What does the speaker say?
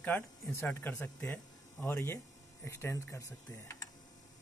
Card insert कर सकते हैं और ये एक्सटेंड कर सकते हैं।